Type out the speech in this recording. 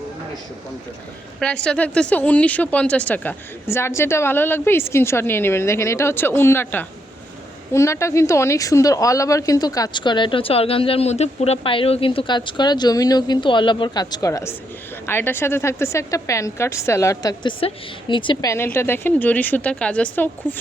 1950 টাকা। প্রাইসটা থাকতেছে 1950 টাকা। যার যেটা ভালো লাগবে স্ক্রিনশট নিয়ে নেবেন। দেখেন, এটা হচ্ছে উন্নাটা। উন্নাটা কিন্তু অনেক সুন্দর, অল ওভার কিন্তু কাজ করা। এটা হচ্ছে অর্গানজার মধ্যে, পুরো পায়েরও কিন্তু কাজ করা, জমিনেও কিন্তু অল ওভার কাজ করা আছে। আর এটার সাথে থাকতেছে একটা প্যান কার্ড সেলার থাকতেছে। নিচে প্যানেলটা দেখেন, জরি সুতার কাজ আছে, খুব।